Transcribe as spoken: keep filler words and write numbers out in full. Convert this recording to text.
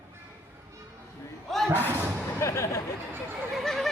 Right.